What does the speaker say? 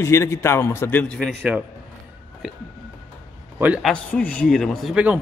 Sujeira que tava, moça, dentro do diferencial. Olha a sujeira, moça. Deixa eu pegar um